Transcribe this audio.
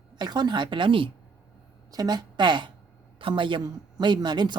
ไอคอนหายไปแล้วนี่ ใช่ไหมแต่ทำไมยังไม่มาเล่น